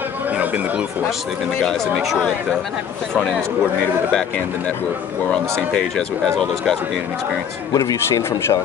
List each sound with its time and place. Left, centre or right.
1.6 s speech: centre
5.7 s speech: centre
7.7 s speech: left
8.1 s speech: left